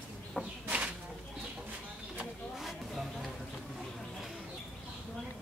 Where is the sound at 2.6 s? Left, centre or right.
Centre.